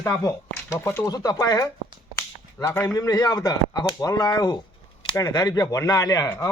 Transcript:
તાપો મફત તો ઓછું તપાય હે. લાકડા એમની એમ નહીં આવતા. આખો ભોલ લાવ્યો હું, 3000 રૂપિયા ભોલ ના આલ્યા હે.